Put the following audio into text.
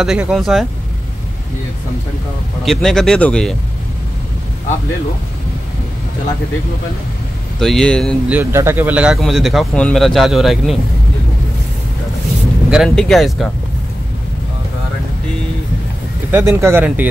देखिए कौन सा है? ये एक सैमसंग का पड़ा। कितने का दे दोगे ये? आप ले लो, चला के देख लो पहले। तो ये डाटा केबल लगा के मुझे दिखाओ, फ़ोन मेरा चार्ज हो रहा है कि नहीं। गारंटी क्या है इसका? गारंटी कितने दिन का गारंटी है?